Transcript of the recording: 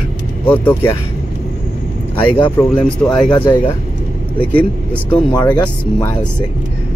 और तो क्या आएगा, प्रॉब्लम्स तो आएगा जाएगा, लेकिन उसको मारेगा स्माइल से।